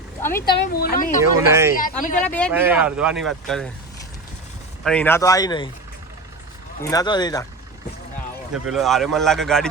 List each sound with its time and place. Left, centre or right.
0.2 s speech: centre
0.5 s speech: left
1.2 s speech: centre
2.2 s speech: centre
4.8 s speech: centre
6.8 s speech: centre
8.5 s speech: centre